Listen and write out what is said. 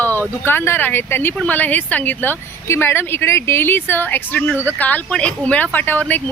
दुकानदार आहेत, त्यांनी पण मला हेच सांगितलं की मॅडम, इकडे डेलीचं ॲक्सिडेंट होतं. काल पण एक उमेळा फाट्यावरनं एक.